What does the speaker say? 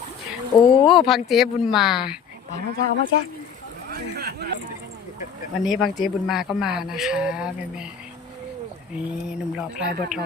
โอ้พังเจ๊บุญมามาจ้าเอามาจ้า วันนี้พังเจ๊บุญมาก็มานะคะแม่แม่ๆนี่หนุ่มหล่อพลายบัวทอง